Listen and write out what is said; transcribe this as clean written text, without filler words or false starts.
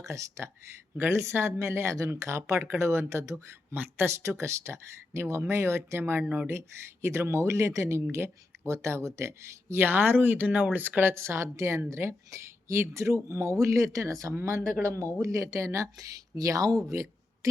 ಕಷ್ಟ. ಗಳಿಸಾದ್ಮೇಲೆ ಅದನ್ನು ಕಾಪಾಡ್ಕೊಳ್ಳುವಂಥದ್ದು ಮತ್ತಷ್ಟು ಕಷ್ಟ. ನೀವು ಒಮ್ಮೆ ಯೋಚನೆ ಮಾಡಿ ನೋಡಿ, ಇದ್ರ ಮೌಲ್ಯತೆ ನಿಮಗೆ ಗೊತ್ತಾಗುತ್ತೆ. ಯಾರು ಇದನ್ನು ಉಳಿಸ್ಕೊಳ್ಳೋಕೆ ಸಾಧ್ಯ ಅಂದರೆ, ಇದ್ರ ಮೌಲ್ಯತೆನ, ಸಂಬಂಧಗಳ ಮೌಲ್ಯತೆನ ಯಾವ ವ್ಯಕ್ತಿ.